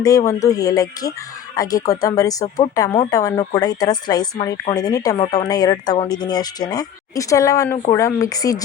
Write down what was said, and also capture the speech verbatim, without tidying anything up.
ಒಂದೇ ಒಂದು ಏಲಕ್ಕಿ, ಹಾಗೆ ಕೊತ್ತಂಬರಿ ಸೊಪ್ಪು, ಟೊಮೊಟೊವನ್ನು ಕೂಡ ಈ ಥರ ಸ್ಲೈಸ್ ಮಾಡಿ ಇಟ್ಕೊಂಡಿದ್ದೀನಿ. ಟೊಮೊಟೊವನ್ನು ಎರಡು ತೊಗೊಂಡಿದ್ದೀನಿ ಅಷ್ಟೇ. ಇಷ್ಟೆಲ್ಲವನ್ನು ಕೂಡ ಮಿಕ್ಸಿ.